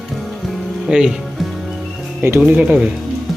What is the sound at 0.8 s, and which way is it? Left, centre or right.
Speech, centre.